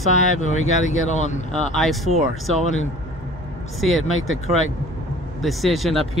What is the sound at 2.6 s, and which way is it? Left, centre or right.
Speech, left.